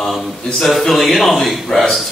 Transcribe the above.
Instead of filling in all the grass, it's